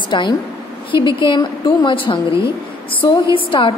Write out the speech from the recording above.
Time he became too much hungry, so he started.